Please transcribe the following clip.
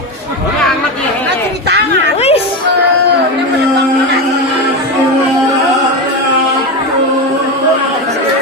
Wis.